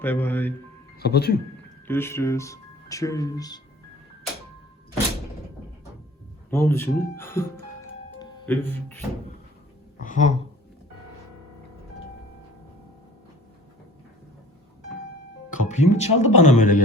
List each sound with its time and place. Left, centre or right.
0.0 s speech: centre
0.9 s speech: left
1.9 s speech: centre
6.5 s speech: centre
10.0 s speech: left
15.5 s speech: centre